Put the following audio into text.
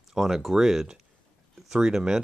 On a grid, three-dimensional.